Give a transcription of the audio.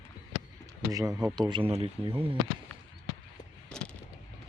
Вже авто вже на літній гумі.